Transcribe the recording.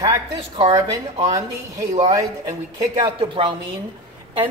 Attack this carbon on the halide and we kick out the bromine. And